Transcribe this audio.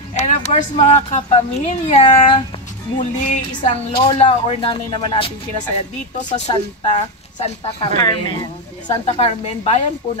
And of course, mga kapamilya, muli isang lola or nanay naman natin kinasaya dito sa Santa Carmen. Santa Carmen, bayan po.